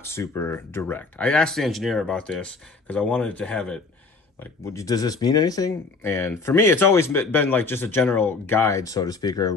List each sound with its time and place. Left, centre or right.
0.0 s speech: centre